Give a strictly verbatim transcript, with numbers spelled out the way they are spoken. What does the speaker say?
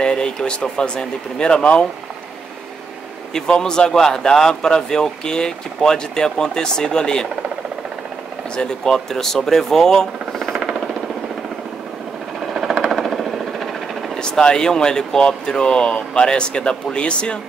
Aí que eu estou fazendo em primeira mão. E vamos aguardar para ver o que, que pode ter acontecido ali. Os helicópteros sobrevoam. Está aí um helicóptero, parece que é da polícia.